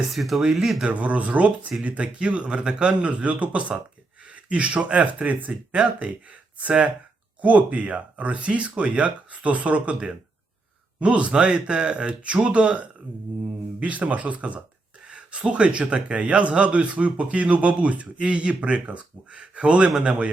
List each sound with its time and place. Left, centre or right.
0.0 s speech: centre
0.9 s speech: right